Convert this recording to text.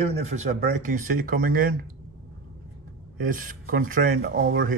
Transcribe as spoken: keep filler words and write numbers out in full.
Even if it's a breaking sea coming in, it's contained over here.